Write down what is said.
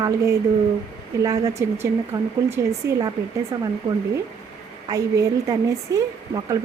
4-5 ఇలాగ చిన్న చిన్న కనుకులు చేసి ఇలా పెట్టేసామనుకోండి, అవి వేర్లు తనేసి మొక్కలు.